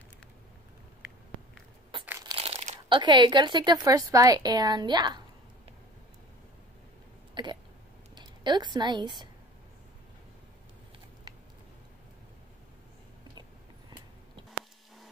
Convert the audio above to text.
Okay, gonna take the first bite and yeah. Okay. It looks nice.